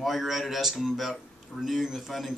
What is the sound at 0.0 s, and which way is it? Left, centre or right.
Speech, centre.